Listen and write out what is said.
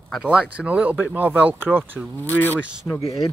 I'd like to see a little bit more Velcro to really snug it in.